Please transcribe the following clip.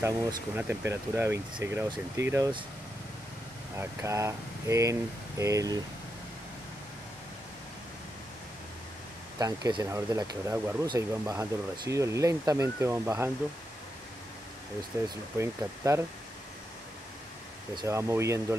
Estamos con una temperatura de 26 grados centígrados acá en el tanque de senador de la Quebrada Guarruz. Ahí van bajando los residuos, lentamente van bajando. Ustedes lo pueden captar, que se va moviendo.